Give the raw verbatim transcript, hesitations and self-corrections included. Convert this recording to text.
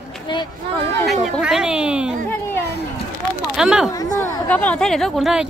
Nè, có cũng cái này. Ăn bao, có bao thấy để nó cũng rồi.